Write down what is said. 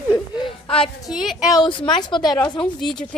Aqui é os mais poderosos, é um vídeo.